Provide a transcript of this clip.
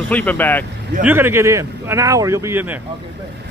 Sleeping bag. Yeah. You're gonna get in. An hour, you'll be in there. Okay, thanks.